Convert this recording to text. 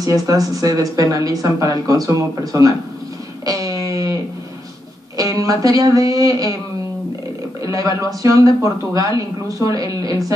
Si estas se despenalizan para el consumo personal. En materia de la evaluación de Portugal, incluso el